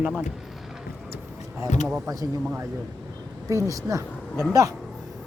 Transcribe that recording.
Naman. Ay, kung mapapansin nyo mga idol, finish na. Ganda.